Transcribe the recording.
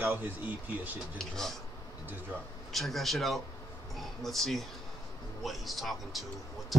Out his EP of shit just dropped. It just dropped. Check that shit out. Let's see what he's talking to, what